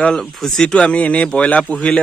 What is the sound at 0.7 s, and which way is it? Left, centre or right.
A man's voice, centre.